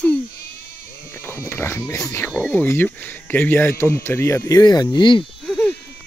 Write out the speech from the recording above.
Comprar en México, Guillo. Qué viaje de tontería tiene, añí.